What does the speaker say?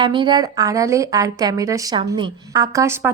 ক্যামেরার আড়ালে আর ক্যামেরার সামনে আকাশ।